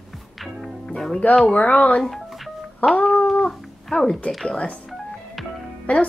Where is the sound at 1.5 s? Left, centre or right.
Left.